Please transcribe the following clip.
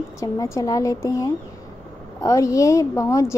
चम्मच चला लेते हैं और ये बहुत।